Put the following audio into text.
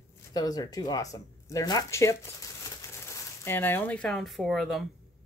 Those are too awesome. They're not chipped, and I only found 4 of them.